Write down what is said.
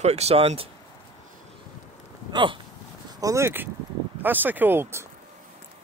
Quicksand. Oh look, that's like old.